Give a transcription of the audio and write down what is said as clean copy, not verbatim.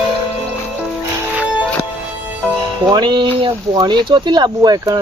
પોણી પોણી ચોથી લાવવું હોય.